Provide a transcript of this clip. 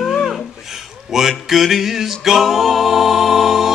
What good is gold?